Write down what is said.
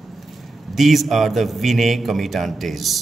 These are the venae comitantes.